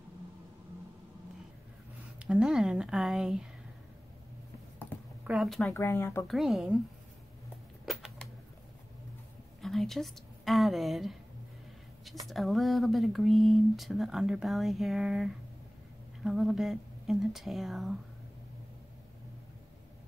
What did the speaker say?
And then I grabbed my Granny Apple Green and I just added just a little bit of green to the underbelly here and a little bit in the tail.